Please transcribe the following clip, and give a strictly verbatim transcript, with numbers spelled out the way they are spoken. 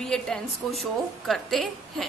ये टेंस को शो करते हैं।